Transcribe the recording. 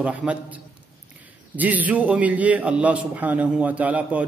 Rahmat. 10 zour omilie, Allah subhanahu wa ta'ala pardonn.